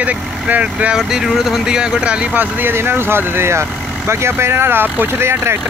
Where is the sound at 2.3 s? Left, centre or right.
Right.